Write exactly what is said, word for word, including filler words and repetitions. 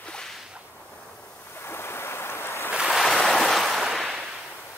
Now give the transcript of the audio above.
(no speech)